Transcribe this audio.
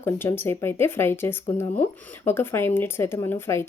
కొంచెం సేపు అయితే ఫ్రై చేసుకుందాము. ఒక 5 మినిట్స్ అయితే మనం ఫ్రై.